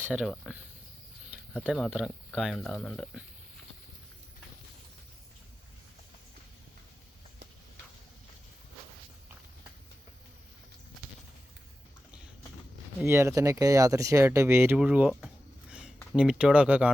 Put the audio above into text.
ശരവ അതേ മാത്രം കായ ഉണ്ടാകുന്നുണ്ട്. ഈ ഏലത്തിനൊക്കെ യാദൃശ്ചികമായിട്ട് വേരുപുഴുവോ നിമിറ്റോടോ ഒക്കെ.